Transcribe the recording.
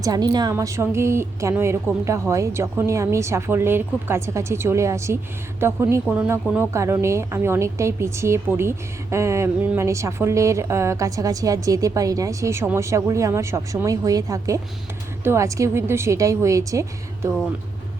জানি না আমার সঙ্গেই কেন এরকমটা হয়, যখনই আমি সাফল্যের খুব কাছাকাছি চলে আসি তখনই কোনো না কোনো কারণে আমি অনেকটাই পিছিয়ে পড়ি, মানে সাফল্যের কাছাকাছি আর যেতে পারি না। সেই সমস্যাগুলি আমার সবসময় হয়ে থাকে। তো আজকেও কিন্তু সেটাই হয়েছে। তো।